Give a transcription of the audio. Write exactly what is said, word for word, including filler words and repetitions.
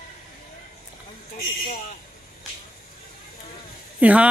यहाँ।